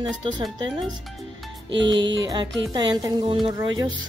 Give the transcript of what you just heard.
Estos sartenes. Y aquí también tengo unos rollos.